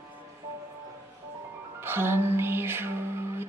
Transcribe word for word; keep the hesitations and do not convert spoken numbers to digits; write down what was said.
Promenez-vous.